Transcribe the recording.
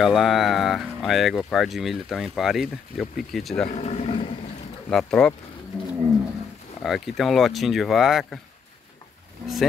Olha lá a égua quarto de milha também parida. Deu piquete da tropa. Aqui tem um lotinho de vaca.